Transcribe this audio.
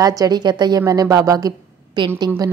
चढ़ी, कहता ये मैंने बाबा की पेंटिंग बना।